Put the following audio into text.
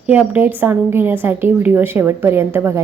हे अपडेट जाणून घेण्यासाठी व्हिडिओ शेवटपर्यंत बघायचा.